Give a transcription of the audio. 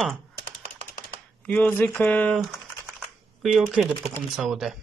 Eu zic că e ok după cum se aude.